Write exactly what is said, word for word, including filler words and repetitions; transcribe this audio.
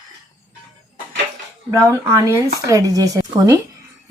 Brown onions ready చేసేసుకొని.